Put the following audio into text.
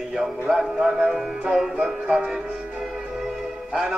Young ran out of the cottage. And